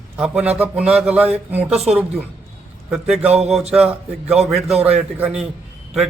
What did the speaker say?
आपण आता पुन्हा त्याला एक मोठं स्वरूप देऊन प्रत्येक गावोगावच्या एक गाव भेट दौरा या ठिकाणी ट्रेड.